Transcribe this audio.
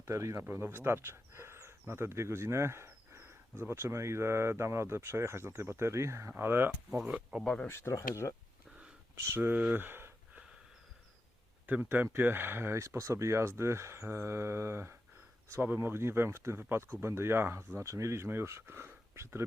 Baterii na pewno wystarczy na te 2 godziny. Zobaczymy, ile dam radę przejechać na tej baterii, ale obawiam się trochę, że przy tym tempie i sposobie jazdy słabym ogniwem w tym wypadku będę ja. To znaczy mieliśmy już przy trybie